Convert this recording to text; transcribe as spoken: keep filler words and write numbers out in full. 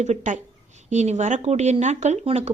விட்டாய். இனி வரக்கூடிய நாட்கள் உனக்கு.